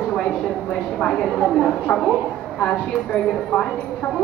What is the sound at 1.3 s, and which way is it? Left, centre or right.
Speech, centre.